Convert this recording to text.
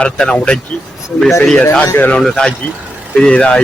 மரத்தெல்லாம் உடைச்சி இப்படி பெரிய தாக்குதல் ஒன்று தாக்கி பெரிய இதாக.